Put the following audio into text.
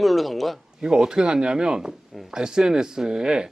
산 거야? 이거 어떻게 샀냐면 SNS에.